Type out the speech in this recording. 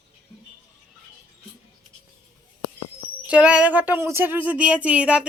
চলো, এদের ঘরটা মুছে টুছে দিয়েছি, তাড়াতাড়ি।